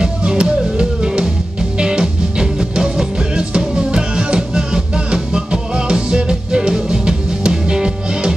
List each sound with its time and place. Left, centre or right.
0.0 s music: centre